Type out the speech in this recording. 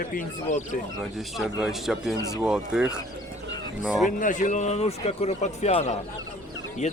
5 zł. 20-25 zł. No. Słynna zielona nóżka kuropatwiana.